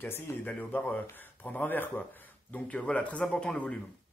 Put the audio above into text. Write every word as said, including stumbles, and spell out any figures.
Casser et d'aller au bar euh, prendre un verre, quoi. Donc euh, voilà, très important le volume.